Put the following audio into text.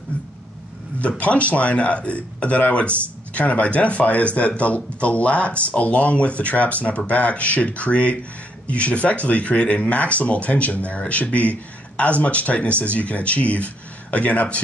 The punchline that I would kind of identify is that the lats, along with the traps and upper back, you should effectively create a maximal tension there. It should be as much tightness as you can achieve, again, up